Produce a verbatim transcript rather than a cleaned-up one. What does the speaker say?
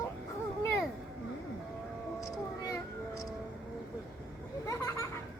Corner. Corner.